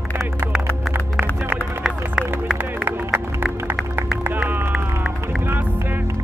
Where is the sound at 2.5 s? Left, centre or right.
Right.